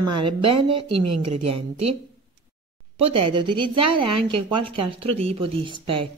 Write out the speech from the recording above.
Bene i miei ingredienti. Potete utilizzare anche qualche altro tipo di spezie.